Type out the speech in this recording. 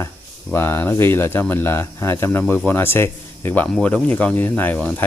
Và nó ghi là cho mình là 250V AC. Thì các bạn mua đúng như con như thế này, bạn thay.